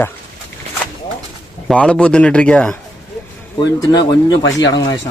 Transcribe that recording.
வாழைப்பூ தின்னுட்டு இருக்கியா? கொஞ்சம் தின்னா கொஞ்சம் பசி அடங்கும்.